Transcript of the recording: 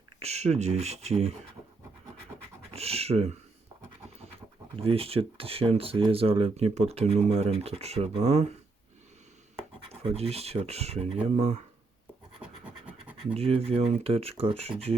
33. 200 tysięcy jest, ale nie pod tym numerem to trzeba. 23 nie ma. Dziewiąteczka, 30.